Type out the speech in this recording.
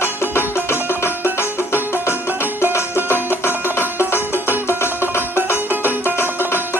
(no speech)